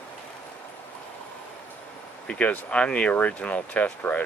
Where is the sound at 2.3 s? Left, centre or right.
Left.